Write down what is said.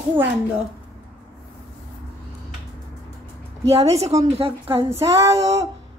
Jugando. Y a veces cuando está cansado.